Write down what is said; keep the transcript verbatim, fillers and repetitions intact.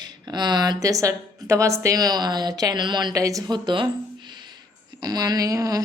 त्यासाठी तेव्हाच ते चॅनल मॉनिटाईज होतं. आणि.